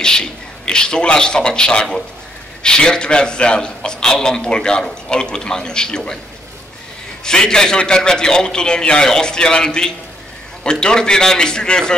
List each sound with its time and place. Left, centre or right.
0.0 s a man's voice: centre
7.2 s a man's voice: centre